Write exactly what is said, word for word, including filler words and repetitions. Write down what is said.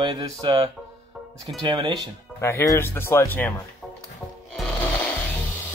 This, uh, this contamination. Now here's the sledgehammer.